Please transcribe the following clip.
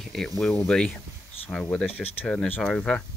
It will be. So let's just turn this over.